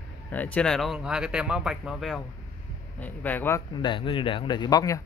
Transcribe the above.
Đấy, trên này nó còn hai cái tem mã vạch mã veo. Đấy, về các bác để nguyên thì để, không để thì bóc nhá.